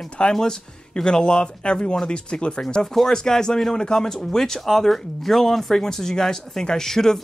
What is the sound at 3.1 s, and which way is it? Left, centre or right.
Speech, centre.